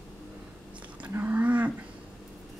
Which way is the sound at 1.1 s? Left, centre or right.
Right.